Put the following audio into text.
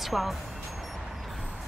12.